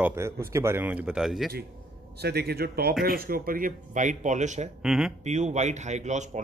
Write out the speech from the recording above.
Top है उसके बारे में मुझे बता दीजिए। जी सर, देखिए जो टॉप है उसके ऊपर ये वाइट पॉलिश है, PU white high gloss.